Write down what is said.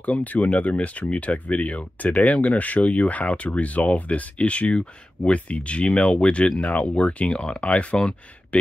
Welcome to another Mr. Mutek video. Today I'm going to show you how to resolve this issue with the Gmail widget not working on iPhone.